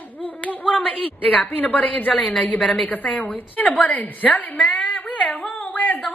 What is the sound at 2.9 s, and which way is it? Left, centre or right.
A woman's voice, left.